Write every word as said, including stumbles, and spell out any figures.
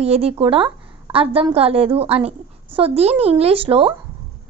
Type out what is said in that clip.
ఏది కూడా అర్థం కాలేదు అని. సో దీన్ని ఇంగ్లీష్లో.